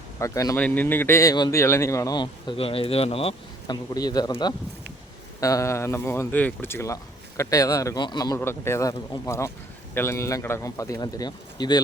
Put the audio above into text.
பக்கம் இந்த மாதிரி நின்றுக்கிட்டே வந்து இளநீ வேணும், அது எது வேணாலும் நம்ம குடிக்கிறதா இருந்தால் நம்ம வந்து குடிச்சிக்கலாம். கட்டையாக தான் இருக்கும், நம்மளோட கட்டையாக தான் இருக்கும் மரம். இளநீலாம் கிடக்கும், பார்த்தீங்கன்னா தெரியும். இது.